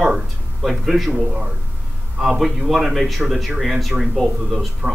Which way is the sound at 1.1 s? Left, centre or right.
Centre.